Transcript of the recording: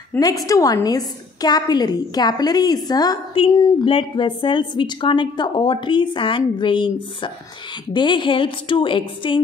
Next one is capillary. Capillary is a thin blood vessels which connect the arteries and veins. They helps to exchange